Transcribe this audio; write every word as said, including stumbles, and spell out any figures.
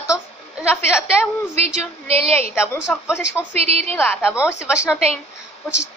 Tô, já fiz até um vídeo nele aí, tá bom? Só que vocês conferirem lá, tá bom? Se vocês não tem o